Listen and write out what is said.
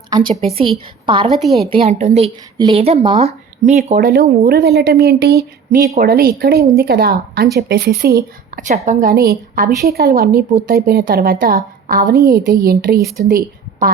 అని చెప్పేసి పార్వతి అయితే అంటుంది. లేదమ్మా, మీ కోడలు ఊరు వెళ్ళటం ఏంటి, మీ కోడలు ఇక్కడే ఉంది కదా అని చెప్పేసేసి చెప్పంగానే అభిషేకాలు అన్నీ పూర్తయిపోయిన తర్వాత అవని అయితే ఎంట్రీ ఇస్తుంది.